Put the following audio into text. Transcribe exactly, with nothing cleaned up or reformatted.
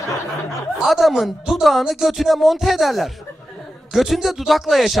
Adamın dudağını götüne monte ederler. Götünde dudakla yaşar.